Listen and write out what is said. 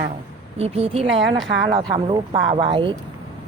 EP ที่แล้วนะคะ เราทำรูปปลาไว้